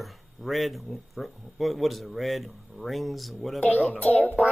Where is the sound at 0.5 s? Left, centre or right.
Centre.